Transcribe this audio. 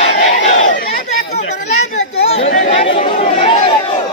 ಬರಲೇಬೇಕು.